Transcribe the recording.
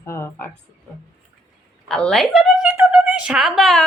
হ্যাঁ, পাকছে তো। আল্লাহ জানে ভিতরে সাদা।